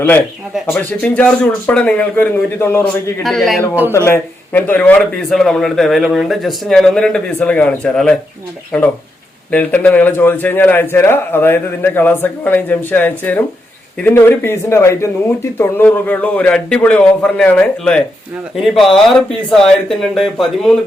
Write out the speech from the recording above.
അല്ലേ? അപ്പൊ shipping charge ഉൾപ്പെടെ നിങ്ങൾക്ക് ഒരു 190 രൂപയ്ക്ക് കിട്ടിക്കഴിഞ്ഞാൽ പുറത്തല്ലേ. ഇങ്ങനത്തെ ഒരുപാട് പീസുകൾ നമ്മുടെ അടുത്ത് അവൈലബിൾ ഉണ്ട്. ജസ്റ്റ് ഞാൻ ഒന്ന് രണ്ട് പീസുകൾ കാണിച്ചു തരാം അല്ലേ? കണ്ടോ, ഡെൽറ്റന്റെ നിങ്ങൾ ചോദിച്ചു കഴിഞ്ഞാൽ അയച്ചു തരാം. അതായത് ഇതിന്റെ കളേഴ്സ് ഒക്കെ വേണമെങ്കിൽ ജംഷി അയച്ചു തരും. ഇതിന്റെ ഒരു പീസിന്റെ റേറ്റ് 190 രൂപയുള്ളൂ. ഒരു അടിപൊളി ഓഫറിനാണ് അല്ലേ? ഇനിയിപ്പോ 6 പീസ് 1000-നുണ്ട്, 13.